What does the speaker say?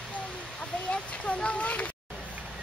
Aber jetzt kommt es.